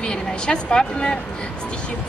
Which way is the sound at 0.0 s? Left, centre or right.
Left.